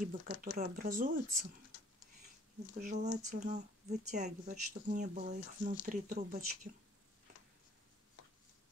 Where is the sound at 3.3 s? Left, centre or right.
Right.